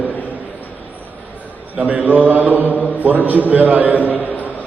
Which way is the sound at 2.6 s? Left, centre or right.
Left.